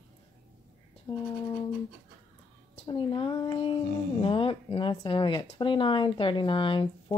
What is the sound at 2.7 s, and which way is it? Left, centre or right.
Speech, left.